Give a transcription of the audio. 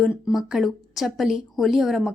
ಮಕ್ಕಳು, ಚಪ್ಪಲಿ ಹೊಲಿಯವರ.